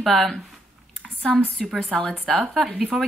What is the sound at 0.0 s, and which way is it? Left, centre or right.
Speech, centre.